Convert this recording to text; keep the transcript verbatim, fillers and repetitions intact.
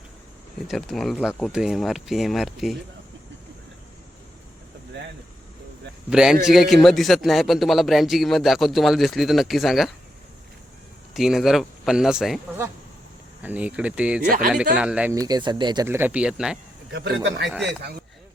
याच्यावर तुम्हाला दाखवतो M R P M R P. ब्रँडची काही किंमत दिसत नाही, पण तुम्हाला ब्रँडची किंमत दाखवतो. तुम्हाला दिसली तर नक्की सांगा. तीन हजार पन्नास आहे. आणि इकडे ते चकना बिकना आणलाय. मी काही सध्या याच्यातलं काही पियत नाही. माहिती आहे, सांगू.